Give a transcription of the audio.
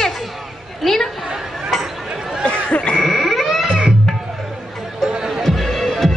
ನೀನು?